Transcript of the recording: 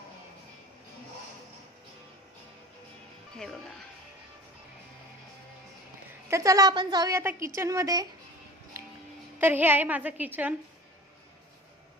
हे बघा. तर चला आपण जाऊया आता किचनमध्ये. तर हे आहे माझं किचन.